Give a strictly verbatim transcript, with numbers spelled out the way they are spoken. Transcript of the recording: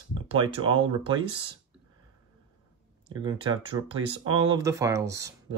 Apply to all, replace. You're going to have to replace all of the files.